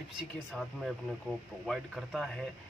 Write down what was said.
के साथ में अपने को प्रोवाइड करता है।